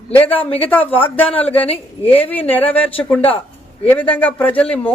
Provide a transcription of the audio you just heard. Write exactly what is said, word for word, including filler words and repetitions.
లేదా మిగతా వాగ్దానాలు కానీ ఏవీ నెరవేర్చకుండా ఏ విధంగా ప్రజల్ని.